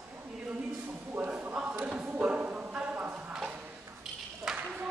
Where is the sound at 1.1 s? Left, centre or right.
Centre.